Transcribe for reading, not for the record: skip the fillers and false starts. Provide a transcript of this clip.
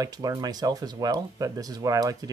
Like to learn myself as well, but this is what I like to do.